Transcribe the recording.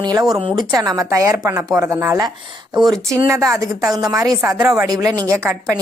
ஒரு முடிச்சா நம்ம தயார் பண்ண போகிறதுனால ஒரு சின்னதாக அதுக்கு தகுந்த மாதிரி சதுர வடிவில் நீங்கள் கட் பண்ணி.